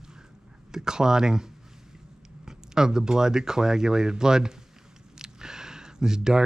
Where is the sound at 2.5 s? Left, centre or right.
Centre.